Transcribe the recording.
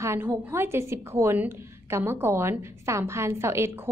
2,670 ຄົນ, ກຳມະກອນ 3,021 ຄ